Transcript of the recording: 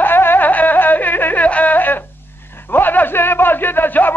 Va deştê başkê deşa.